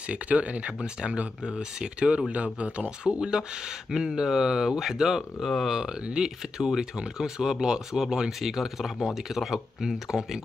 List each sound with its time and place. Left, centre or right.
0.1 s speech: right
3.1 s speech: centre